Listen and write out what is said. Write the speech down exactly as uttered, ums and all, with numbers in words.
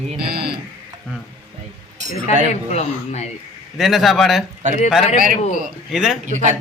ம். இது கடை குழம்பு மாதிரி. இது என்ன சாப்பாடு? இது பருப்பு. இது? இது.